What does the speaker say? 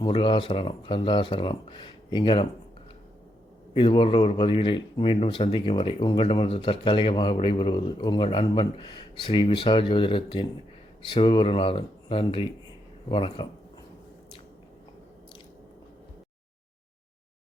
முருகாசரணம், கந்தாசரணம். இங்கனம் இதுபோன்ற ஒரு பதிவினை மீண்டும் சந்திக்கும் வரை உங்களிடமிருந்து தற்காலிகமாக விடைபெறுவது உங்கள் அன்பன் ஸ்ரீ விசா ஜோதிடத்தின் சிவகுருநாதன். நன்றி, வணக்கம்.